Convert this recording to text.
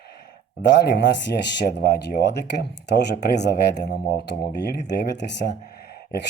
Далі в нас є ще два діодики. Теж при заведеному автомобілі дивитеся, якщо